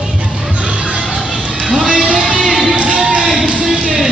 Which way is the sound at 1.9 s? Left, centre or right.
Right.